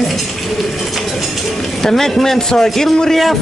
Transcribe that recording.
Demek men sogil muriyaf.